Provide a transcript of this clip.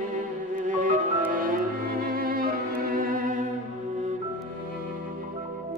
(no speech)